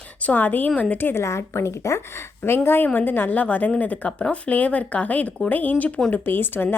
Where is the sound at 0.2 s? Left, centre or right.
Left.